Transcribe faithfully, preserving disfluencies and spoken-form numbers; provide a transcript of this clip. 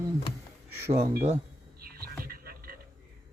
Şu anda.